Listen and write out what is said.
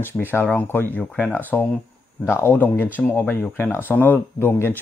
Missile-rangko Ukraine a·song da·o donggenchim ong·oba, Ukraine a·songo donggenchim.